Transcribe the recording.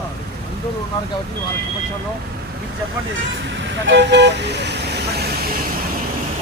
అందరూ ఉన్నారు కాబట్టి వాళ్ళ సమక్షంలో మీరు చెప్పండి, కృష్ణ గారికి చెప్పండి.